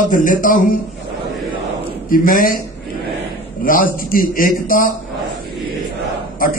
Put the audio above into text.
लेता हूं कि मैं राष्ट्र की एकता।